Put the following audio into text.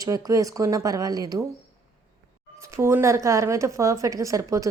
ఎక్కువ వేసుకున్నా పర్వాలేదు. స్పూన్నర కారం అయితే పర్ఫెక్ట్గా సరిపోతుంది.